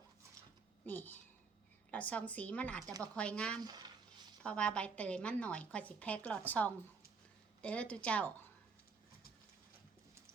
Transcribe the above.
นี่ ลอดช่องสีมันอาจจะบ่ค่อยงาม เพราะว่าใบเตยมันน้อย ข้อยสิแพ็คลอดช่องเด้อตุ๊เจ้า